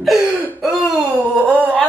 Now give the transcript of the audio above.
Ooh, oh, I